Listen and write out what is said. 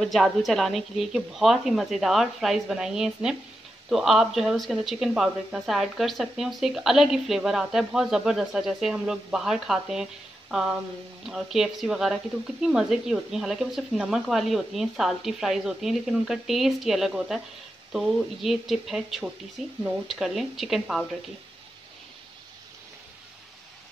जादू चलाने के लिए कि बहुत ही मज़ेदार फ्राइज़ बनाई हैं इसने। तो आप जो है उसके अंदर चिकन पाउडर इतना सा ऐड कर सकते हैं, उससे एक अलग ही फ्लेवर आता है, बहुत ज़बरदस्त है। जैसे हम लोग बाहर खाते हैं KFC वगैरह की, तो वो कितनी मज़े की होती हैं, हालांकि वो सिर्फ नमक वाली होती हैं, साल्टी फ्राइज़ होती हैं, लेकिन उनका टेस्ट ही अलग होता है। तो ये टिप है छोटी सी, नोट कर लें चिकन पाउडर की।